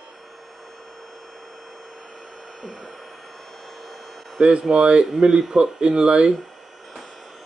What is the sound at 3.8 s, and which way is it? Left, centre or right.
Hum, centre.